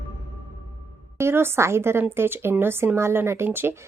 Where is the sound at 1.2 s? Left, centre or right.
Right.